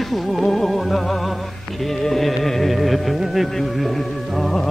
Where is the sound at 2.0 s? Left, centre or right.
Centre.